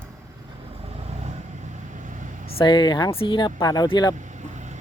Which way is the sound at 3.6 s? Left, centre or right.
Left.